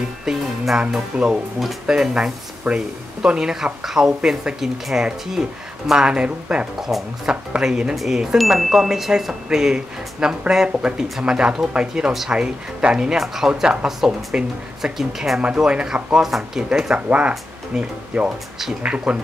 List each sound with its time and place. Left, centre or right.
0.2 s speech: centre
6.8 s speech: centre
7.5 s speech: centre
7.9 s speech: centre
13.5 s speech: centre
19.1 s speech: centre